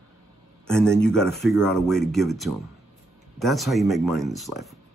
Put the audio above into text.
And then you got to figure out a way to give it to them. That's how you make money in this life.